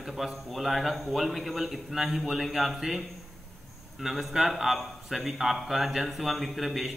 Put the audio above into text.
के पास कॉल आएगा। कॉल में केवल इतना ही बोलेंगे आपसे, नमस्कार, आप सभी आपका जनसेवा मित्र बैच।